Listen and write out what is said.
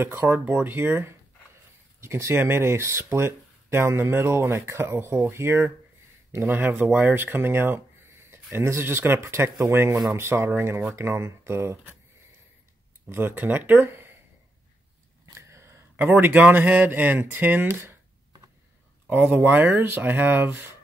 The cardboard here, you can see I made a split down the middle and I cut a hole here, and then I have the wires coming out. And this is just going to protect the wing when I'm soldering and working on the connector. I've already gone ahead and tinned all the wires. I have